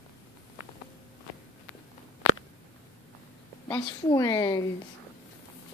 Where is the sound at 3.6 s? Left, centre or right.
Centre.